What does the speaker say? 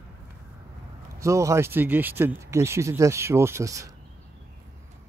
So heißt die Geschichte des Schlosses.